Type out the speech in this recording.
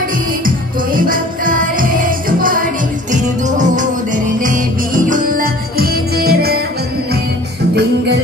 ത്വയ്ബക്കാരേറ്റുപാടി തിരുദൂതർ നബിയുള്ള ഹിജ്റ വന്ന് തിങ്കൾ.